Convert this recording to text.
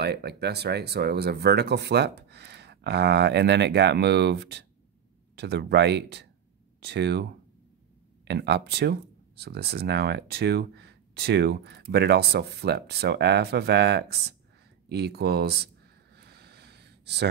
Like this, right? So it was a vertical flip, and then it got moved to the right 2 and up 2. So this is now at 2, 2, but it also flipped. So f of x equals, so